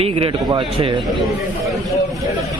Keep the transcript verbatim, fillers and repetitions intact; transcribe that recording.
B grade કપાસ છે.